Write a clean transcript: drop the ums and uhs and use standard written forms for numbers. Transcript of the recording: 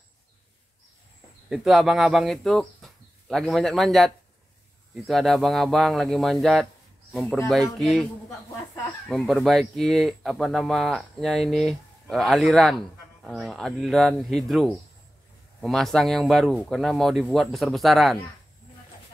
Itu abang-abang itu lagi manjat-manjat. Itu ada abang-abang lagi manjat memperbaiki apa namanya ini, aliran hidro, memasang yang baru karena mau dibuat besar-besaran.